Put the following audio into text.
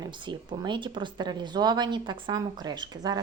Всі помиті, простерилізовані, так само кришки. Зараз.